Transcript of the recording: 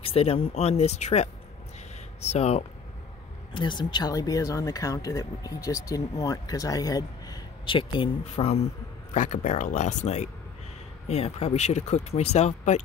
That I'm on this trip. So there's some Charlie Bears on the counter that he just didn't want because I had chicken from Cracker Barrel last night. Yeah, I probably should have cooked myself, but